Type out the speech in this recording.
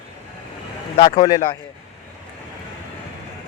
दाखवलेलं आहे.